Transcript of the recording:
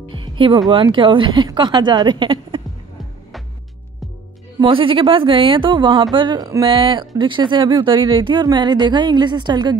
हे भगवान, क्या हो रहा है, कहाँ जा रहे हैं। मौसी जी के पास गए हैं तो वहाँ पर मैं रिक्शे से अभी उतर ही रही थी और मैंने देखा इंग्लिश स्टाइल का।